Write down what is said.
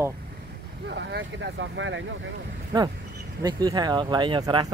គេដាក់សខ្មែរឡើងនោះខាងនោះ នេះគឺខាងកន្លែងការ៉ាស់។